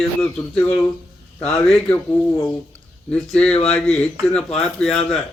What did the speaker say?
ಎಂದು ಶ್ರುತಿಗಳು ತಾವೇಕೆ ಕೂಗುವವು? ನಿಶ್ಚಯವಾಗಿ ಹೆಚ್ಚಿನ ಪಾಪಿಯಾದ.